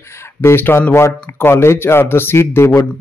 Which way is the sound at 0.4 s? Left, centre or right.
Left.